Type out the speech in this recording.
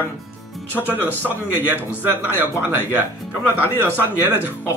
出咗樣新嘅嘢，同 Z9 有關係嘅。咁啦，但係呢樣新嘢咧就我。